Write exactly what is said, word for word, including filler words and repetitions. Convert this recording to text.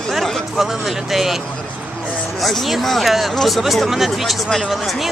Беркут, валили людей е, з ніг. Я, ну, особисто мене двічі звалювали з ніг.